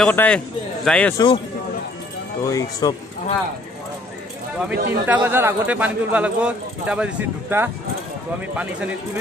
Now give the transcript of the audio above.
কটাই যাই আছো। তো এই চব। তো আমি 3টা বজাৰ আগতে পানী তুলিব লাগিব। এতিয়া বাজিছে 2টা। তো আমি পানী চানী তুলি।